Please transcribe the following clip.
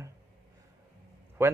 When